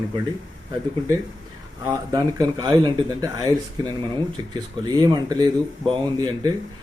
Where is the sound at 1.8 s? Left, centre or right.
Centre.